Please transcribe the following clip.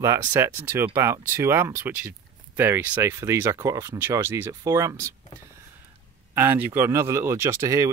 That set to about 2 amps, which is very safe for these. I quite often charge these at 4 amps. And you've got another little adjuster here,